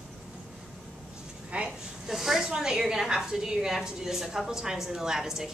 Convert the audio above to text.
Okay, the first one that you're going to have to do, you're going to have to do this a couple times in the lab, is to